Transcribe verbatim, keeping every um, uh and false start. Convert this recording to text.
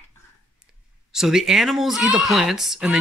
So the animals eat the plants, and then